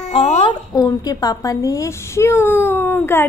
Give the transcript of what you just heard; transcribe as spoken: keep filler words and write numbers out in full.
और ओम के पापा ने श्यू गाड़ी।